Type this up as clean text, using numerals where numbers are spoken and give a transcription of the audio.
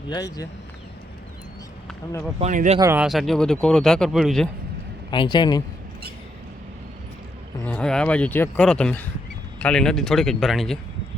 જાય છે. તમને પાણી દેખાડો. આ સાઈડ જો બધું કોરું ધાકર પડ્યું છે, અહીં છે નહીં. અને હવે આ બાજુ ચેક કરો તમે, ખાલી નદી થોડીક જ ભરાણી છે.